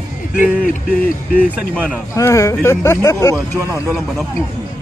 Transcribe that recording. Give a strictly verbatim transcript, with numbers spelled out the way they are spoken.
De de de sani mana. Elingwini oyo jona ndolamba na puku.